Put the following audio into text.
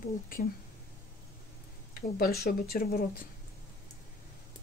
Булки. Как большой бутерброд.